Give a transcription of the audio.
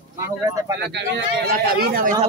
Más juguetes para la cabina. En la cabina.